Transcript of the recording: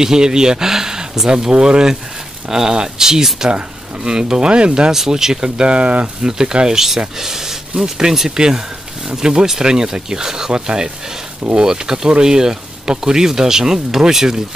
Деревья, заборы, чисто. Бывает, да, случаи, когда натыкаешься, ну, в принципе, в любой стране таких хватает, вот, которые, покурив даже, ну, бросив.